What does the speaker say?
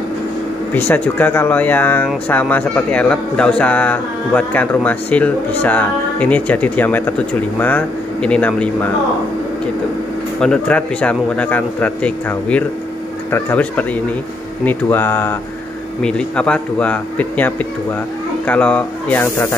Bisa juga kalau yang sama seperti elep, nggak usah buatkan rumah seal, bisa. Ini jadi diameter 75, ini 65 gitu. Untuk drat bisa menggunakan drat gawir, drat gawir seperti ini. Ini 2 mili apa 2 pitnya pit 2. Kalau yang drat